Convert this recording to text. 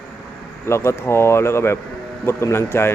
เราก็ท้อแล้วก็แบบหมดกำลังใจ